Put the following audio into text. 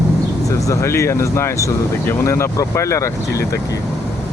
Це взагалі я не знаю, що це таке. Вони на пропелерах, ті літаки.